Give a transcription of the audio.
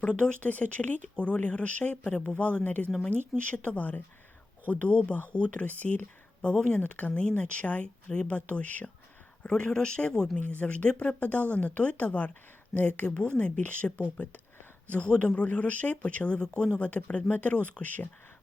Впродовж тисячоліть у ролі грошей перебували найрізноманітніші товари: худоба, хутро, сіль, бавовняна тканина, чай, риба тощо. Роль грошей в обміні завжди припадала на той товар, на який був найбільший попит. Згодом роль грошей почали виконувати предмети розкоші.